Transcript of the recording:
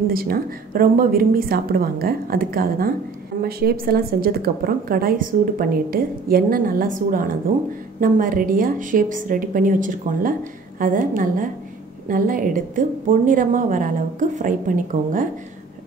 இருந்துச்சுன்னா ரொம்ப விரும்பி சாப்பிடுவாங்க. அதுக்காக தான் நம்ம ஷேப்ஸ் எல்லாம் செஞ்சதுக்கப்புறம் கடாய் சூடு பண்ணிவிட்டு எண்ணெய் நல்லா சூடானதும் நம்ம ரெடியாக ஷேப்ஸ் ரெடி பண்ணி வச்சுருக்கோம்ல, அதை நல்லா நல்லா எடுத்து பொன்னிறமாக வர அளவுக்கு ஃப்ரை பண்ணிக்கோங்க.